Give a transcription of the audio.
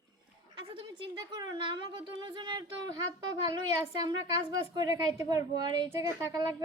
আচ্ছা তুমি চিন্তা করো না, আমাকে দুজনের তো হাত পা ভালোই আছে, আমরা কাজ বাজ করে খাইতে পারবো, আর এই জায়গায় থাকা লাগবে।